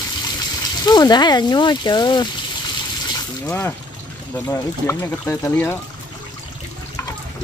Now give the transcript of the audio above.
Không để hay là nhua chứ. Nhua. Để mà ít chuyện cái tay ta lia.